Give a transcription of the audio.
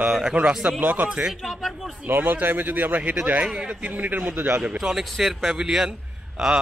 এখন রাস্তা ব্লক আছে, নর্মাল টাইমে যদি আমরা হেঁটে যাই এটা 3 মিনিটের মধ্যে যাওয়া যাবে। ইলেকট্রনিক্সের প্যাভিলিয়ন।